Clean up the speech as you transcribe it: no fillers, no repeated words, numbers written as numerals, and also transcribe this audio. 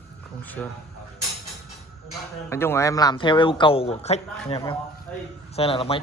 Không sườn. Nói chung là em làm theo yêu cầu của khách anh em nhé. Xe này là máy.